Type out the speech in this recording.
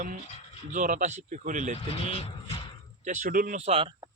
जोरात अशी पिकवलेली आहेत त्यांनी त्या शेड्यूलनुसार.